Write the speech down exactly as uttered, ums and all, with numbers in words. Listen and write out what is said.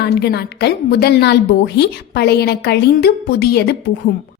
நான்கு நாட்கள். முதல் நாள் போகி, பழையன கழிந்து புதியது புகும்.